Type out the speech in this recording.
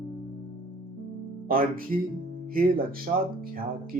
आणखी हे लक्षात घ्या की.